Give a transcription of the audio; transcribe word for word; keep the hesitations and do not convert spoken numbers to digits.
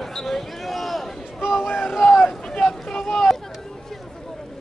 Что вы играете? Не открывай!